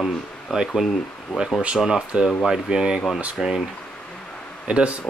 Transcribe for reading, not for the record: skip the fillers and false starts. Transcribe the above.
Like when we're showing off the wide viewing angle on the screen. It does.